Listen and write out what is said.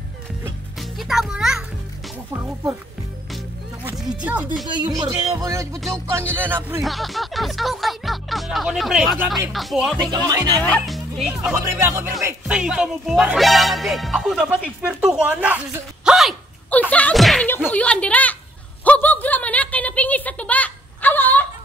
Kita mo na. Ako par, ako par. Dapat legit hindi kayo par. Legit na par, patukan niya na pre. Isko kay na. Ako ni pre. Buwaga pre. Buwaga kamay na pre. Ako pre, ako pre. Sa ikaw mo buwag. Ako dapat eksperto ko ana. Hoy! Unsaon man ninyo kuyuan dira? Hubog ra man na kay napingis sa tuba. Awa oh!